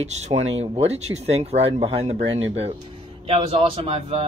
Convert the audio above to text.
H20. What did you think riding behind the brand new boat? Yeah, it was awesome. I've